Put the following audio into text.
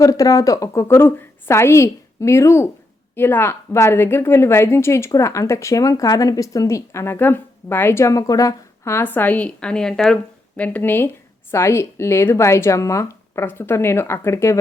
తర్వాత ఒక్కొక్కరు సాయి మీరు ఇలా వారి దగ్గరికి వెళ్ళి వైద్యం చేయించుకోవడం అంత క్షేమం కాదనిపిస్తుంది అనగా బాయిజామ్మ కూడా హా సాయి అని అంటారు. వెంటనే సాయి లేదు బాయిజామ్మ, ప్రస్తుతం నేను అక్కడికే.